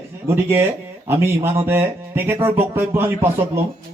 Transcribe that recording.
গতিকে আমি ইমানতে তেখেতৰ বক্তব্য আমি পাছত ল'ম।